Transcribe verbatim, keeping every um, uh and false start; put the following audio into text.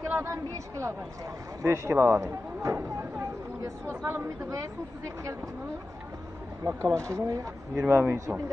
Kilodan besh kilogacha. besh kiloga. Suv solinmaydi, bu suvsiz keldik buni. Makkalancha so'm? Yigirma ming so'm.